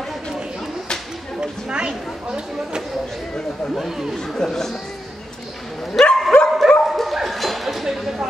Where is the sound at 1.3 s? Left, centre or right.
Right.